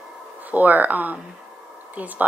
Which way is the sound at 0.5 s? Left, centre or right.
Right.